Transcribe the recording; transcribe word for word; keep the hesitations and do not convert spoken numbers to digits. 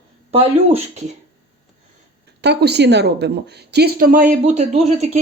Палюшки. Так усі наробимо. Тісто має бути дуже таке.